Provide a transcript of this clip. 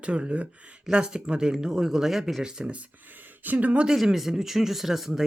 Türlü lastik modelini uygulayabilirsiniz. Şimdi modelimizin 3. sırasında.